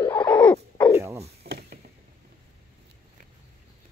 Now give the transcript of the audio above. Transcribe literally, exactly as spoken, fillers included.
Tell him.